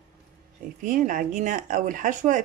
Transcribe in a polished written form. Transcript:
شايفين العجينة أو الحشوة.